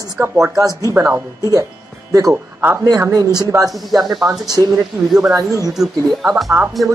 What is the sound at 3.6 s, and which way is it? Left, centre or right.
Speech, centre.